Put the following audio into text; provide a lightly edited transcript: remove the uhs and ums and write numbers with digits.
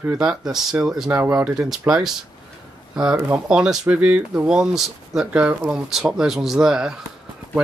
With that, the sill is now welded into place. If I'm honest with you, the ones that go along the top, those ones there, went